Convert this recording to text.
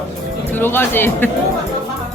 들어가지.